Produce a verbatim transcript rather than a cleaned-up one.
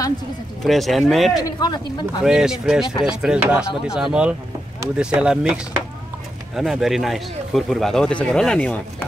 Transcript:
Fresh handmade, fresh fresh fresh fresh basmati चामल, उदेसेला mix होइन, very nice. Furfur भात हो, त्यसो गर होला नि।